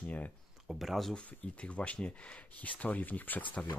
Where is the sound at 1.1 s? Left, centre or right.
Left.